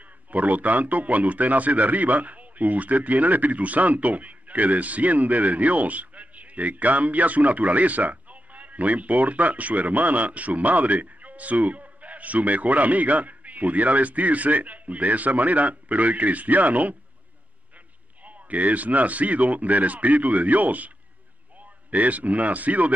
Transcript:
Por lo tanto, cuando usted nace de arriba, usted tiene el Espíritu Santo que desciende de Dios, que cambia su naturaleza. No importa su hermana, su madre, su mejor amiga pudiera vestirse de esa manera, pero el cristiano que es nacido del Espíritu de Dios, es nacido de